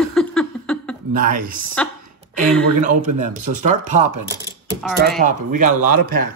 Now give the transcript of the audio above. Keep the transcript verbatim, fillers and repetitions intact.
Nice. And we're gonna open them. So start popping. Start All right. popping. We got a lot of packs.